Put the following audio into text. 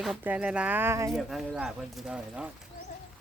ขอบใจหลาย เยี่ยมทางเวลาเพิ่นพี่น้องเนาะ